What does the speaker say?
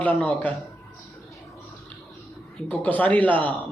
మాట్లాడినావు అక్క. ఇంకొకసారి ఇలా.